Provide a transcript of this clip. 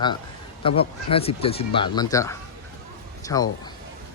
ถ้าพวก50-70 บาทมันจะ เช่า